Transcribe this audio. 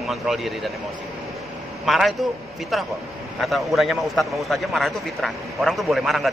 Mengontrol diri dan emosi. Marah itu fitrah kok. Kata gunanya sama ustadz sama ustazah, marah itu fitrah. Orang tuh boleh marah, nggak.